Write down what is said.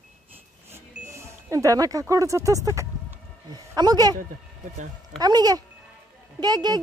दना काकोड जाता आसता. अमू घे, आमणी घे, घे घे.